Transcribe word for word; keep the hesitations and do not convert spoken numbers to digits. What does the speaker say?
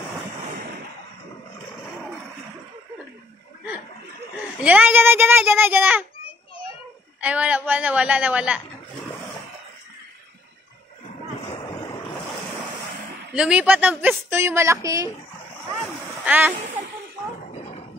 Diyan na, diyan na, diyan na, diyan na, diyan na. Ay, wala, wala, wala, wala, wala. Lumipat ng pwesto yung malaki. Ah.